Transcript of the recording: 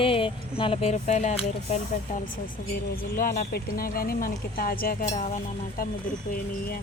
40 రూపాయలు 50 రూపాయలు పెట్టాల్సి వస్తుంది ఈ రోజుల్లో. అలా పెట్టినా కానీ మనకి తాజాగా రావన్నమాట, ముదిరిపోయినాయి.